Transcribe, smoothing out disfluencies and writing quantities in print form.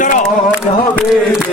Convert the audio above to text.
মন হবে।